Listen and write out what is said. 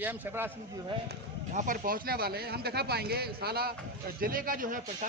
CM Shivraj Singh जो है यहाँ पर पहुँचने वाले हैं। हम दिखा पाएंगे साला जिले का जो है प्रशासन।